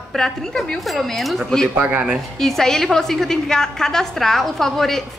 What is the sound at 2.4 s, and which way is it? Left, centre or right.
A woman's voice, centre.